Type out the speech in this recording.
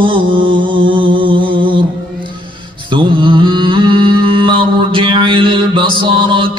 ثم ارجع البصر.